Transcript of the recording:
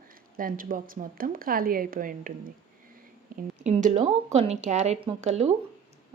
Lunch box మొత్తం ఖాళీ అయిపోయి ఉంటుంది. ఇందులో కొన్ని క్యారెట్ ముక్కలు,